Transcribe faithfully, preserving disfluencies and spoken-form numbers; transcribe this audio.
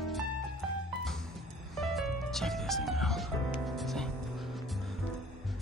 Check this thing out. See?